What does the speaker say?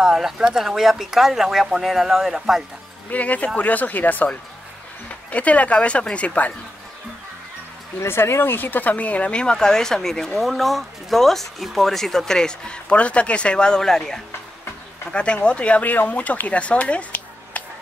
Las plantas las voy a picar y las voy a poner al lado de la palta. Miren este curioso girasol. Esta es la cabeza principal. Y le salieron hijitos también en la misma cabeza, miren, 1, 2 y pobrecito 3. Por eso está que se va a doblar ya. Acá tengo otro, ya abrieron muchos girasoles.